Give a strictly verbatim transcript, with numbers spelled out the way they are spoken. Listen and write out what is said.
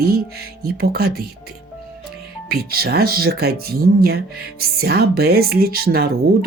І покадити. Під час же кадіння вся безліч народу.